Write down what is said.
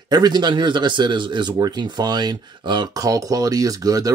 Everything on here, like I said, is working fine. Call quality is good.